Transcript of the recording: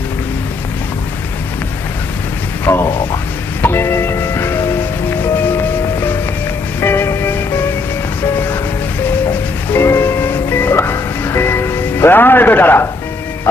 ও। এই বেটারা।